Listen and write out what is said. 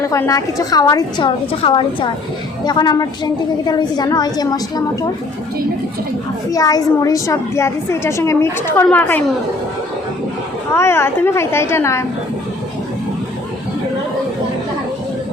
কয় না, কিছু খাওয়ার ইচ্ছা হয়, কিছু খাওয়ার ইচ্ছা হয়। এখন আমরা ট্রেন থেকে কিতা লইছি জানো? ওই যে মশলা মটর, পেঁয়াজ, মরিচ সব দিয়া দিছে, এটার সঙ্গে মিক্সড করবো আর খাইমু। হয় হয়, তুমি খাইতা এটা না।